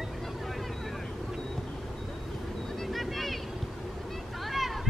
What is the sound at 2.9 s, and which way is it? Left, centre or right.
Vehicle, centre.